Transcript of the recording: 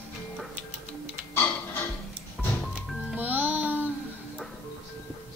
Ma.